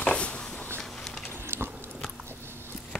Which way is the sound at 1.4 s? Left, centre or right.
Right.